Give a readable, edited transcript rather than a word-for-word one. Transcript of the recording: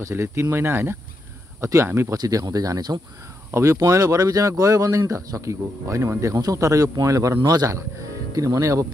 कसैले 3 महिना होइन, त्यो हामी पछि देखाउँदै जानेछौँ। अब यो पहेँलो भएर बिचमा गयो भनेदेखि त सकिगयो, होइन भने देखाउँछौँ। तर यो पहेँलो भएर नजाला, किनभने अब।